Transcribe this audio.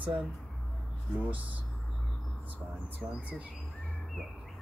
Plus 22 J.